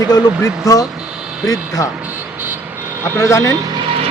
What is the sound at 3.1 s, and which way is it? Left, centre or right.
Speech, left.